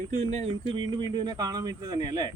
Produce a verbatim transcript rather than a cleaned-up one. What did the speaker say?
നിങ്ങൾക്ക് പിന്നെ നിങ്ങൾക്ക് വീണ്ടും വീണ്ടും ഇതിനെ കാണാൻ വേണ്ടിയിട്ട് തന്നെയല്ലേ?